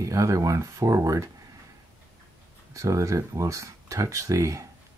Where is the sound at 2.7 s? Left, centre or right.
Right.